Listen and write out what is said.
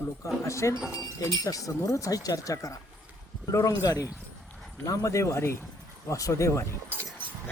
लोक असेल त्यांच्या समोरच ही चर्चा करा. पांडुरंग हरी, नामदेव हरी, वासुदेव हरी.